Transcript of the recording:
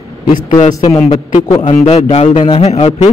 इस तरह से मोमबत्ती को अंदर डाल देना है और फिर।